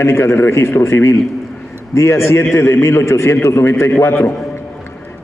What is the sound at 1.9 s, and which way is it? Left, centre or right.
A man's voice, left.